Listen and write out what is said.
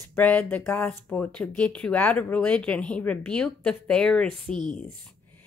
Spread the gospel to get you out of religion. He rebuked the Pharisees.